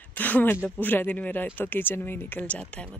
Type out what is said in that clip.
तो मतलब पूरा दिन मेरा तो किचन में ही निकल जाता है।